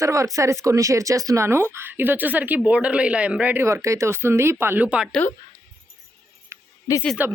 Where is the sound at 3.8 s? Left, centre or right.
Right.